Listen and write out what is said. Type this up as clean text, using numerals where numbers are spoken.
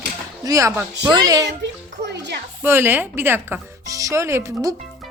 Rüya bak böyle. Yapıp koyacağız. Böyle bir dakika. Şöyle yapayım. Bu.